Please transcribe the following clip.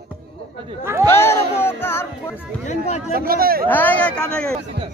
ᱦᱮᱸ, ᱠᱟᱱ ᱜᱮ᱾